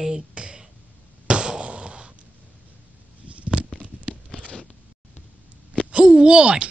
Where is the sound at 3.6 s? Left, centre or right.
Right.